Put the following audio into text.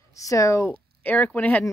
So Eric went ahead and